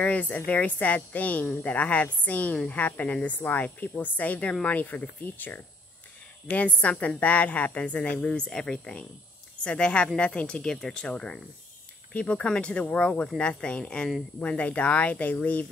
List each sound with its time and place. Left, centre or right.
0.0 s a woman's voice: left